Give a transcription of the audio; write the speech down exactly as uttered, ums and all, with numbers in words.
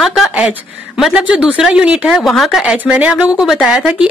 का एच, मतलब जो दूसरा यूनिट है वहां का एच, मैंने आप लोगों को बताया था कि।